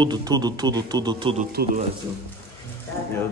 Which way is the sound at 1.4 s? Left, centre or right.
Right.